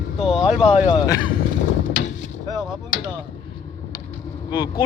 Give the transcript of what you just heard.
또 알바 제가 바쁩니다. 그.